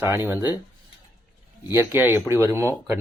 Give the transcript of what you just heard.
சாணி வந்து இயற்கையாக எப்படி வருமோ.